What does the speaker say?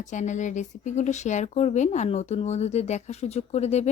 চ্যানেলের রেসিপিগুলো শেয়ার করবেন আর নতুন বন্ধুদের দেখার সুযোগ করে দেবেন।